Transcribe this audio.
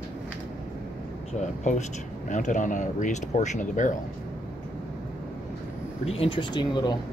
It's a post mounted on a raised portion of the barrel. Pretty interesting little